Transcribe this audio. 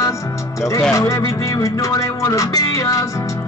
They No cap. do everything we do, they wanna be us.